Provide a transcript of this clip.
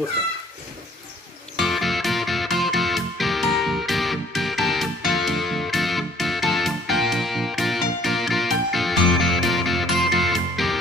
(no speech)